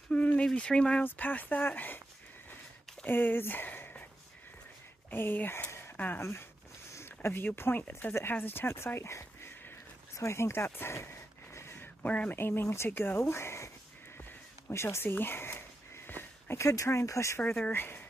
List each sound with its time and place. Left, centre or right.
0.1 s a sound: left
0.6 s speech: centre
1.0 s speech: left
3.1 s speech: left
5.1 s speech: left
5.9 s speech: left
7.2 s speech: left
10.1 s a sound: left
12.1 s speech: left
12.4 s speech: left
14.7 s speech: left
16.1 s a sound: left
16.5 s speech: left
17.7 s speech: left